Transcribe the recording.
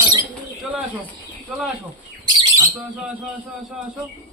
চলে আসো, চলে আসো, আসো আসো আসো আসো আসো আসো।